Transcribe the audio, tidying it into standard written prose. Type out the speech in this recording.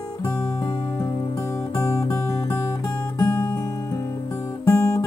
(no speech)